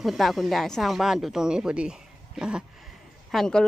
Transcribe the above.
คุณตาคุณยายสร้างบ้านอยู่ตรงนี้พอดีนะคะ ท่านก็